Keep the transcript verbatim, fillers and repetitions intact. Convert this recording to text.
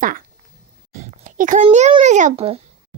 এখান দিয়ে আমরা যাবো।